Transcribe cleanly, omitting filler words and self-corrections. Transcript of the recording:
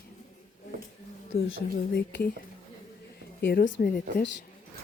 Дуже великий. І розміри теж.